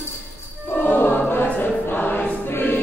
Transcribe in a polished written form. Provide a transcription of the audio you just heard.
Four butterflies, three.